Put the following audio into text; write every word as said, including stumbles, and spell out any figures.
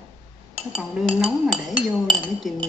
Nó còn đương nóng mà để vô là nó chừng.